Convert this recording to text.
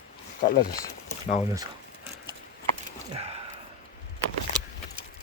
갈라졌어. 나오면서.